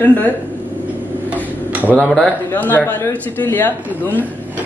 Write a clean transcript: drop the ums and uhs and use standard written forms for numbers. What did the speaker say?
ഉണ്ട്. അപ്പൊ നമ്മുടെ ഇതിലൊന്നാം പാൽ ഒഴിച്ചിട്ടില്ല. ഇതും.